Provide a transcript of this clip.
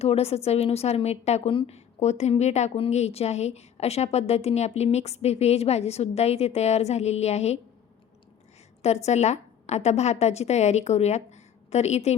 थोडंसं चवीनुसार मीठ टाकून कोथिंबीर टाकून घ्यायची आहे. अशा पद्धतीने आपली मिक्स व्हेज भाजीसुद्धा इथे तयार झालेली आहे. तर चला आता भाताची तयारी करूयात. तर इथे.